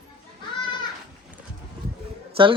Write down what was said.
चल.